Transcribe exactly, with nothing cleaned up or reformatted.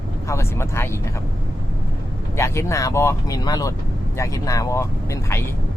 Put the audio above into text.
เฮาก็สิมาถ่ายอีกนะครับ อยากเห็นหน้าบอมินมาโลดอยากเห็นหน้าบอเป็นไผ